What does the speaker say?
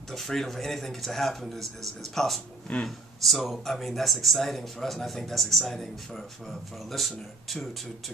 The freedom for anything to happen is possible. So, I mean, that's exciting for us, and I think that's exciting for a listener, too, to